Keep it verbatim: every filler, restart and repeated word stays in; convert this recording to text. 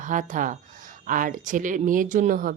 था। আর ছেলে মেয়ের জন্য হবে।